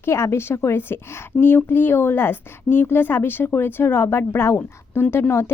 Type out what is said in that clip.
কে আবিষ্কার করেছে? Nucleolus. Nucleus আবিষ্কার করেছে রবার্ট ব্রাউন। দন্তের নতে।